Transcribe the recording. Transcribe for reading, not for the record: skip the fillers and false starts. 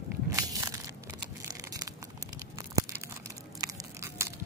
(no speech)